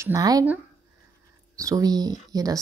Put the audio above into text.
Schneiden, so wie ihr das